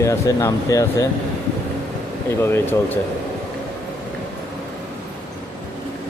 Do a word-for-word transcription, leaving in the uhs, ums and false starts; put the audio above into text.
আছে, নামতে আছে, এইভাবেই চলছে।